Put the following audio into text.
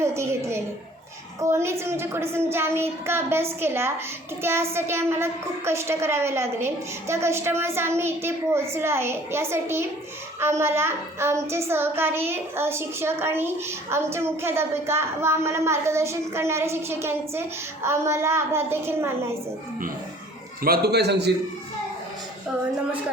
होती घेतलेली. कोणीच म्हणजे कुठे म्हणजे आम्ही इतका अभ्यास केला की त्यासाठी आम्हाला खूप कष्ट करावे लागले. त्या कष्टामुळेच आम्ही इथे पोहोचलो आहे. यासाठी आम्हाला आमचे सहकारी शिक्षक आणि आमचे मुख्याध्यापिका व आम्हाला मार्गदर्शन करणाऱ्या शिक्षक यांचे आम्हाला आभार देखील मानायचे आहेत. मग तू काय सांगशील? नमस्कार.